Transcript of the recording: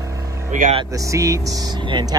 We got the seats and